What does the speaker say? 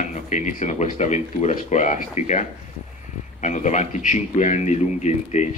Che iniziano questa avventura scolastica, hanno davanti 5 anni lunghi e intensi.